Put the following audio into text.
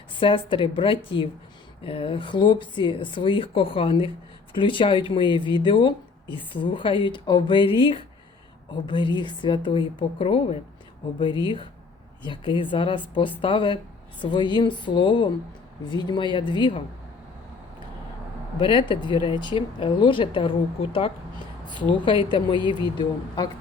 Сестри, братів, хлопці своїх коханих включають моє відео і слухають оберіг, оберіг Святої Покрови, оберіг, який зараз поставить своїм словом відьма Ядвіга. Берете дві речі, ложите руку так, слухаєте моє відео.